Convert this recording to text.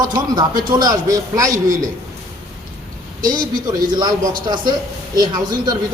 প্রথম ধাপে চলে আসবে ফ্লাই হুইলে। এই ভিতরে এই যে লাল বক্সটা আছে, এই হাউজিংটার ভিতরে।